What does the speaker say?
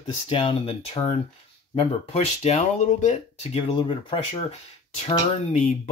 This down and then turn. Remember, push down a little bit to give it a little bit of pressure. Turn the